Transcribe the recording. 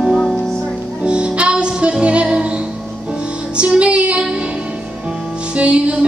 I was put here to me and for you.